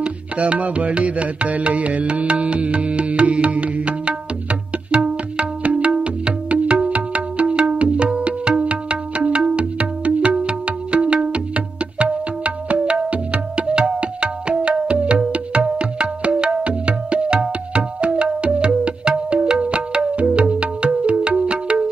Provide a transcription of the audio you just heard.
ತಮ ಬಳಿದ ತಲೆಯಲ್ಲಿ.